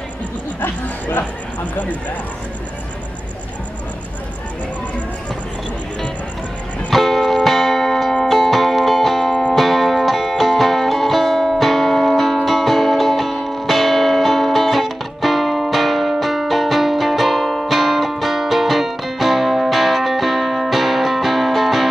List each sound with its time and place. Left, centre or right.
0.6 s speech: left
6.9 s music: centre
9.3 s music: centre
9.6 s music: centre